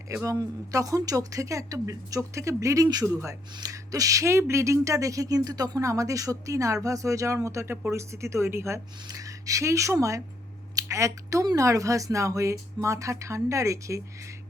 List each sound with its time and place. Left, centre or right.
0.1 s speech: right
9.0 s speech: right